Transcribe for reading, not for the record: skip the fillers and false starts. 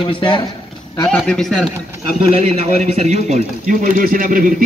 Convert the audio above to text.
Mr. Tatap ni Mr. Abdul Ali, nakuha ni Mr. Yumol. Yumol jersey number 15.